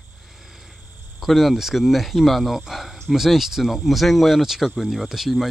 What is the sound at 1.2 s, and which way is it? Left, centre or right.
Speech, centre.